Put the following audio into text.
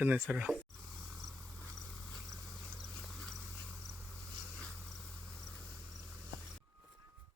नाही सरळ.